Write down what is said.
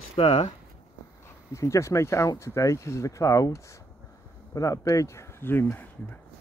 There, you can just make it out today because of the clouds, but that big zoom.